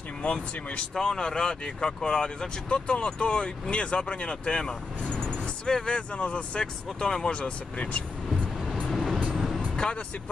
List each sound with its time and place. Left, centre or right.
0.2 s speech: left
0.9 s speech: centre; by 8.0 s left
8.6 s vehicle: centre
9.6 s music: left